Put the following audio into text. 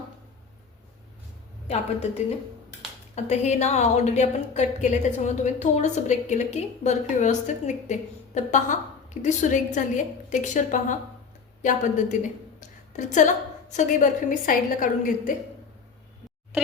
या पद्धतीने. आता हे ना ऑलरेडी आपण कट केले, त्याच्यामुळे तुम्ही थोडंसं ब्रेक केलं की बर्फी व्यवस्थित निघते. तर पहा किती सुरेख झाली आहे, टेक्स्चर पहा या पद्धतीने. तर चला, सगळी बर्फी मी साईडला काढून घेते. तर.